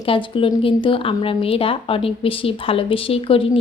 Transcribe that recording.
কাজগুলো কিন্তু আমরা মেয়েরা অনেক বেশি ভালোবেসেই করি।